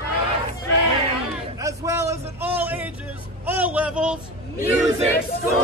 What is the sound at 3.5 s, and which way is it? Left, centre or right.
Vehicle, centre.